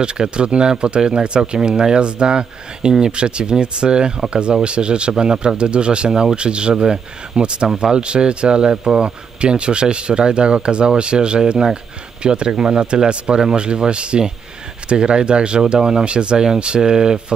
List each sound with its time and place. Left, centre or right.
0.0 s speech: right
6.7 s speech: right
7.3 s speech: right
7.6 s speech: centre
7.9 s speech: right